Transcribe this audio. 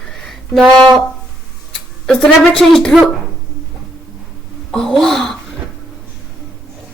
No, zrobię część drugą. Oła!